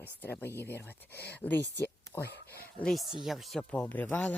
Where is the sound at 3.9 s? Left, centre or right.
Left.